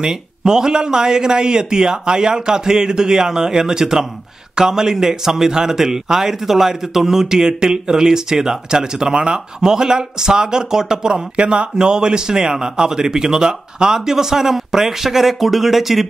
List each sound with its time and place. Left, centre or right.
0.0 s a man's voice: right
11.3 s a man's voice: right; by 16.1 s centre